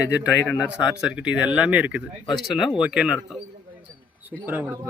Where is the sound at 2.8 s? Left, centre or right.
Centre.